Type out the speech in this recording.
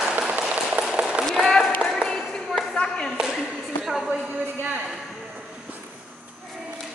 You have 32 more seconds. I think you can probably do it again.